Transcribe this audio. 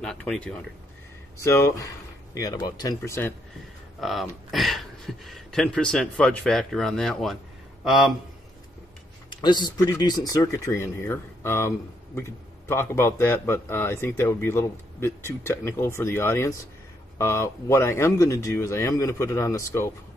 Not 2200. So you got about 10%, 10% fudge factor on that one. This is pretty decent circuitry in here. We could talk about that, but I think that would be a little bit too technical for the audience. What I am going to do is I am going to put it on the scope.